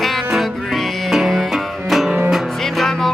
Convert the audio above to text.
Can't agree. Seems I'm